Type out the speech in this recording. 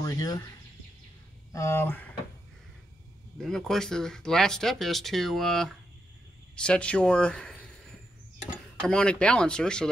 Over here. Then of course the last step is to set your harmonic balancer so